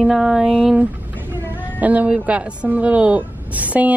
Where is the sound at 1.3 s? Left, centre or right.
Centre.